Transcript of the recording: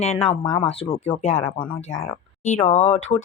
နဲ့နောက်မှားမှာစိုးလို့ပြောပြတာပေါ့နော်။ကြားတော့ပြီးတော့ထိုး။